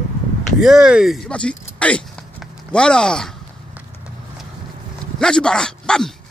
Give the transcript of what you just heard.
Yeah, c'est parti. Allez. Voilà. Là, tu pars là. Bam.